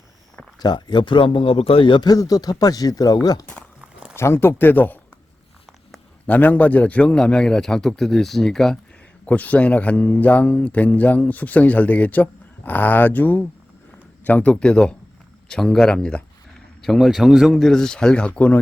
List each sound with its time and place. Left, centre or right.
0.6 s speech: left
2.0 s speech: left
4.1 s speech: left
6.2 s speech: left; by 8.8 s centre
9.2 s speech: left